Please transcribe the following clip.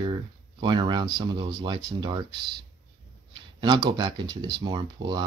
Going around some of those lights and darks. And I'll go back into this more and pull out.